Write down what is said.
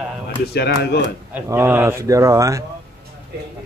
Ada sejarah kot. Ah, sejarah eh.